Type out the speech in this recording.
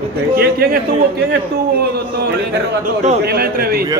¿Quién estuvo, doctor, en la entrevista?